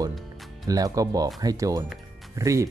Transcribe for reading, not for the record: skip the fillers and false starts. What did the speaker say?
แล้วก็บอกให้โจรรีบ